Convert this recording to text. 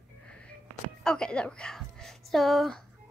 Okay, there we go. So.